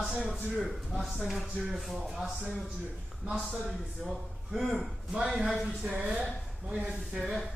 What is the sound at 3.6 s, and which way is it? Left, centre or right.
A man's voice, centre.